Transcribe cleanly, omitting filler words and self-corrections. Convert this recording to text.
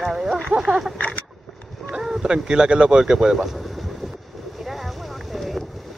La veo. Tranquila, que es lo peor que puede pasar. Mira el agua, no se ve.